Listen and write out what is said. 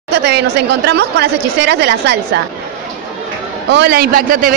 TV, nos encontramos con las hechiceras de la salsa. Hola, Impacto TV.